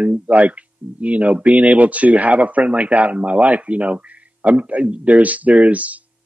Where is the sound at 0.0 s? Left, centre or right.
Right.